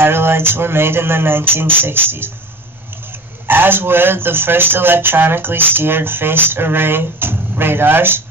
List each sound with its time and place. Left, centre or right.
0.0 s speech: right
3.4 s speech: right